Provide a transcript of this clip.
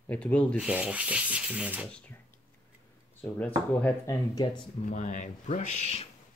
It will dissolve, that's my duster. So let's go ahead and get my brush.